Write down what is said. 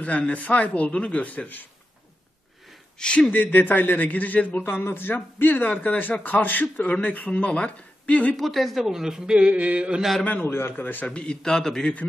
Özelliğine sahip olduğunu gösterir. Şimdi detaylara gireceğiz. Burada anlatacağım. Bir de arkadaşlar karşıt örnek sunma var. Bir hipotezde bulunuyorsun. Bir önermen oluyor arkadaşlar. Bir iddiada, bir hüküm.